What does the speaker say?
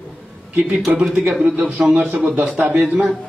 केपी प्रवृत्तिका विरुद्ध सङ्घर्षको दस्तावेजमा।